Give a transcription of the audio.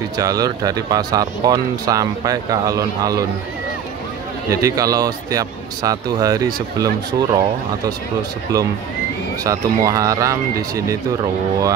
Di jalur dari Pasar Pon sampai ke alun-alun. Jadi kalau setiap satu hari sebelum Suro atau sebelum satu Muharram di sini tuh.